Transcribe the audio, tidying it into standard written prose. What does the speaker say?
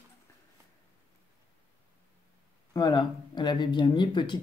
Voilà, elle avait bien mis petit.